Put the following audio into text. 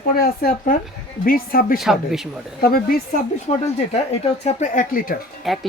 পরে আছে আপনার 20-26 মডেল। 26 মডেল। তবে 20-26 মডেল যেটা, এটা হচ্ছে আপনার 1 লিটার। 1।